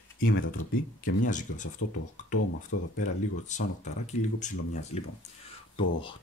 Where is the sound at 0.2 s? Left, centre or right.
Left.